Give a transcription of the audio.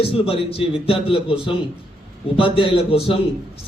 కేసులు భరించి విద్యార్థుల కోసం, ఉపాధ్యాయుల కోసం.